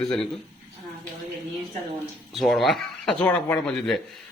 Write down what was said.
తెలుసా నీకు? నేను చదవను. చూడవా? చూడకపోవడం మంచిదిలే.